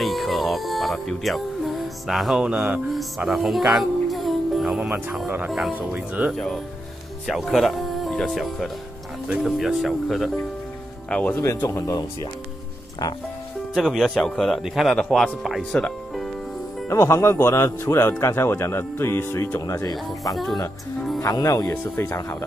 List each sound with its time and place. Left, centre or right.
0.0 s music: centre
2.0 s speech: centre
3.3 s music: centre
4.7 s speech: centre
6.3 s speech: centre
11.1 s speech: centre
11.4 s speech: left
13.0 s speech: left
13.7 s speech: centre
15.7 s music: centre
16.9 s speech: left
19.6 s speech: left
21.6 s speech: left